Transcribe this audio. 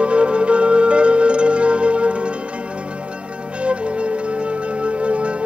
(no speech)